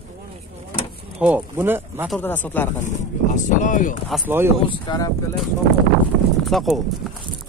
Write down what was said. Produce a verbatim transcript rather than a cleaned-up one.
Xo'p, buni motorda rasxodlari qanday? Aslo yo'q. Aslo yo'q. O'z korobkalar soqov. Soqov.